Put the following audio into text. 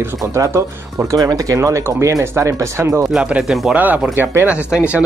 Su contrato, porque obviamente que no le conviene estar empezando la pretemporada, porque apenas está iniciando.